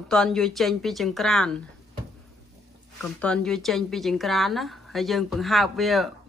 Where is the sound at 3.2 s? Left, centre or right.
Centre.